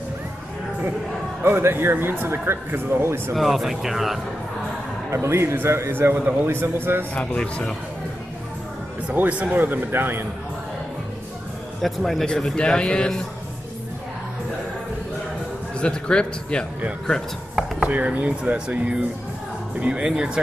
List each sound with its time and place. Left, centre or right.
1.4 s speech: right
3.3 s speech: centre
5.1 s a man's voice: right
7.2 s speech: centre
9.1 s speech: right
11.8 s speech: centre
15.8 s speech: centre
17.8 s speech: right